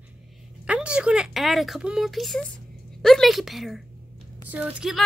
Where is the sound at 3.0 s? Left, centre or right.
Centre.